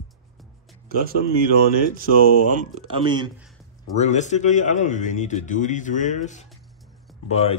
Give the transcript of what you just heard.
Got some meat on it. So, I mean, realistically, I don't even need to do these rares. But